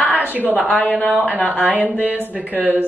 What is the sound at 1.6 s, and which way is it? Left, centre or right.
Speech, right.